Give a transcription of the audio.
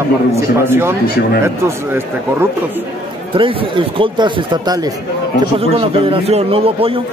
Participación estos corruptos. Tres escoltas estatales. ¿Qué pasó con la federación? ¿No hubo apoyo?